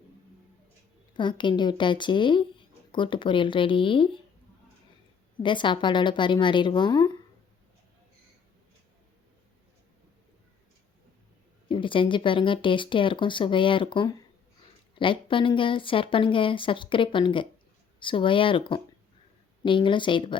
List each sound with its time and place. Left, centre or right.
1.1 s speech: centre
5.4 s speech: centre
11.7 s speech: centre